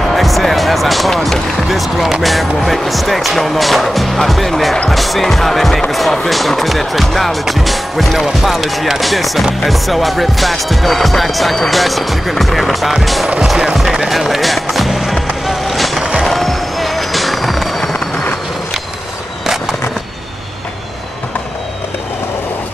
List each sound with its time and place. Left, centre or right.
0.1 s basketball bounce: centre
1.1 s music: centre
4.9 s speech: centre
15.4 s music: centre
16.0 s music: right
16.3 s music: centre